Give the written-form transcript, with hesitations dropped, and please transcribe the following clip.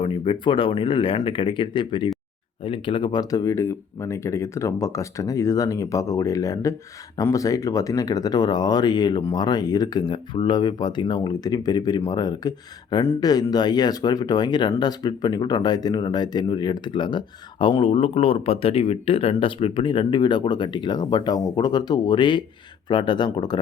Avenue, Bedford அவென்யூவில் land கிடைக்கிறதே பெரிய, அதிலும் கிழக்கு பார்த்த வீடு மனை கிடைக்கிறது ரொம்ப கஷ்டங்க. இதுதான் நீங்கள் பார்க்கக்கூடிய லேண்டு. நம்ம சைட்டில் பார்த்தீங்கன்னா கிட்டத்தட்ட ஒரு 6-7 மரம் இருக்குங்க. ஃபுல்லாகவே பார்த்தீங்கன்னா உங்களுக்கு தெரியும், பெரிய பெரிய மரம் இருக்குது. ரெண்டு இந்த 5000 ஸ்கொயர் ஃபீட்டை வாங்கி ரெண்டாக ஸ்ப்ளிட் பண்ணி கூட 2500 2500 எடுத்துக்கலாங்க. அவங்கள உள்ளுக்குள்ளே ஒரு 10 அடி விட்டு ரெண்டாக ஸ்ப்ளிட் பண்ணி ரெண்டு வீடாக கூட கட்டிக்கலாங்க. பட் அவங்க கொடுக்குறது ஒரே ஃப்ளாட்டை தான் கொடுக்குறாங்க.